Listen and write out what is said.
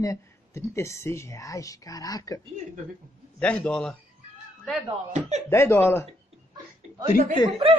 Né? R$ 36, caraca. Ih, ainda vem com 10 dólares. 10 dólares. 10 dólares. 30.